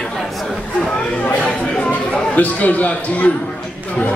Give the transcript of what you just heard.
This goes out to you, Trey.